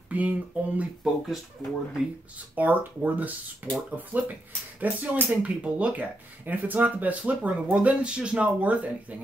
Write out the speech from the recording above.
Being only focused for the art or the sport of flipping. That's the only thing people look at. And if it's not the best flipper in the world, then it's just not worth anything.